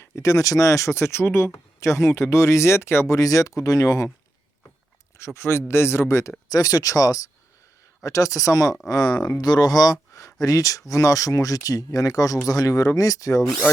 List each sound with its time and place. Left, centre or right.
0.0 s speech: left
5.1 s speech: left
6.5 s speech: left
8.9 s speech: left